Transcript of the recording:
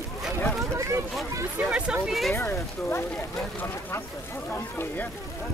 You see where Sophie is? Yeah.